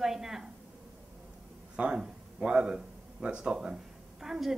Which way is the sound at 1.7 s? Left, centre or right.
Centre.